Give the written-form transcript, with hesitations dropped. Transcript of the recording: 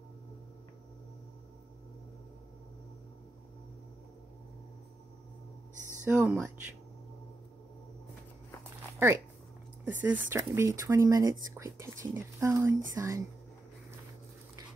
So much. All right, this is starting to be 20 minutes. Quit touching the phone, son.